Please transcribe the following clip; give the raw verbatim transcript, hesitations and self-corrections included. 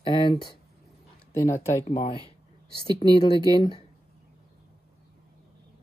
And then I take my stick needle again.